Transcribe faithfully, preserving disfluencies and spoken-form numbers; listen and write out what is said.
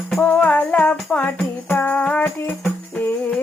ओ वाला पाटी पाटी।